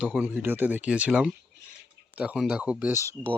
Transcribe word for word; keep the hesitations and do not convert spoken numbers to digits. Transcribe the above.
তখন ভিডিওতে দেখিয়েছিলাম। তখন দেখো বেশ বড়।